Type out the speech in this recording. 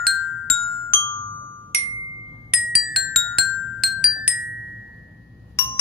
(no speech)